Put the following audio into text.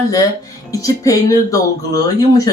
İçi peynir dolgulu, yumuşacık.